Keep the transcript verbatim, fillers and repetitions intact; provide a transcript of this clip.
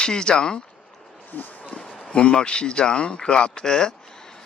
시장, 문막시장 그 앞에.